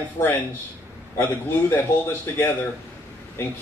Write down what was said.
Friends are the glue that hold us together and